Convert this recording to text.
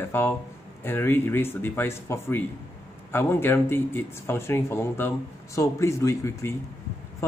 That file and re-erase the device for free. I won't guarantee it's functioning for long term, so please do it quickly.